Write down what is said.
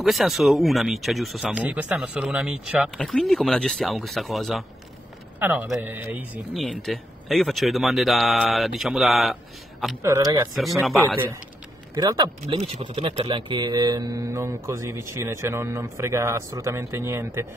Questa è solo una miccia, giusto Samu? Sì, quest'anno è solo una miccia. E quindi come la gestiamo questa cosa? Ah no, vabbè, è easy. Niente. E io faccio le domande da, diciamo, da Allora ragazzi, persona base. In realtà le micce potete metterle anche non così vicine, cioè non frega assolutamente niente.